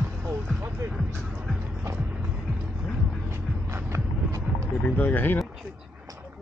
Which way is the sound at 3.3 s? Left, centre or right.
Right.